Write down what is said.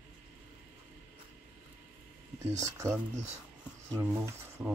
This card is removed from.